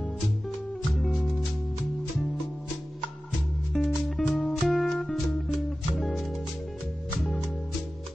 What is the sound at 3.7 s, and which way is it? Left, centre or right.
Music, centre.